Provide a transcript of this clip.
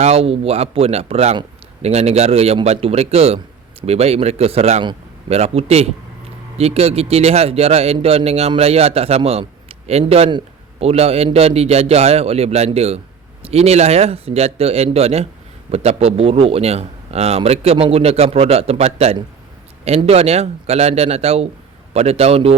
Tahu buat apa nak perang dengan negara yang membantu mereka. Lebih baik mereka serang Merah Putih. Jika kita lihat sejarah Indon dengan Malaya tak sama. Pulau Endon dijajah ya oleh Belanda. Inilah ya senjata Endon ya. Betapa buruknya. Mereka menggunakan produk tempatan. Endon ya, kalau anda nak tahu, pada tahun